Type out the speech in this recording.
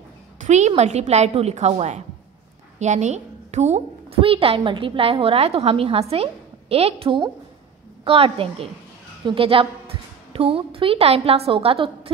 3 multiply 2 लिखा हुआ है, यानी 2 3 टाइम मल्टीप्लाई हो रहा है, तो हम यहाँ से एक 2 काट देंगे, क्योंकि जब 2 3 टाइम प्लस होगा तो।